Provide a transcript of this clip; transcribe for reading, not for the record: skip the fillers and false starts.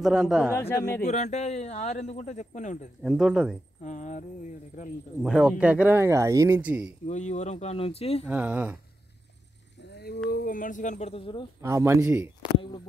అంట. ముగ్గురు అంటే 6 ఎందుకుంటే ఎక్కువనే ఉంటుంది. ఎంత ఉంటుంది? 6-7 ఎకరాలు ఉంటుంది. మరి ఒక్క ఎకరమేగా ఈ నుంచి ఈ వరం కాడ నుంచి మనిషి కనపడుతుంది చూడు. ఆ మనిషి. ఇప్పుడు.